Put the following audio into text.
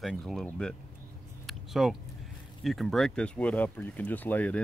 Things a little bit. So you can break this wood up, or you can just lay it